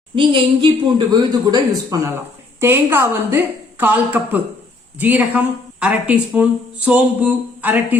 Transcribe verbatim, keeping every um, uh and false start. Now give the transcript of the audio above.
நீங்க இஞ்சி பூண்டு விழுது கூட யூஸ் பண்ணலாம். தேங்காய் வந்து கால் கப்பு, ஜீரகம் அரை டீஸ்பூன், சோம்பு அரை.